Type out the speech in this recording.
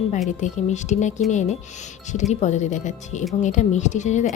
বাইরে থেকে মিষ্টি না কিনে এনে সেটারই পদ্ধতি দেখাচ্ছি। এবং এটা মিষ্টির সাথে সাথে।